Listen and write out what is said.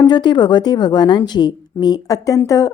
ज्योती भगवती भगवानांची मी अत्यंत.